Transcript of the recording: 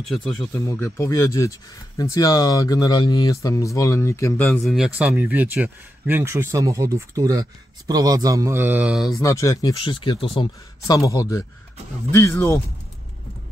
Coś o tym mogę powiedzieć, więc ja generalnie jestem zwolennikiem benzyn. Jak sami wiecie, większość samochodów, które sprowadzam, znaczy jak nie wszystkie, to są samochody w dieslu.